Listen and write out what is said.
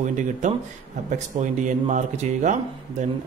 Point കിട്ടും. Apex point N mark ചെയ്യുക. Then